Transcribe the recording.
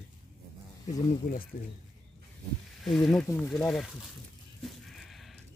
এই যে মুকুল আসতেছে, এই যে নতুন মুকুল আবার ফুটছে।